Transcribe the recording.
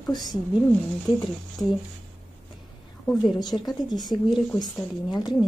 Possibilmente dritti, ovvero cercate di seguire questa linea, altrimenti.